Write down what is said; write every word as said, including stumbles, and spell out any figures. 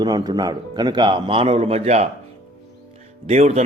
అంటున్నాడు. కనుక మానవుల మధ్య దేవుడు తన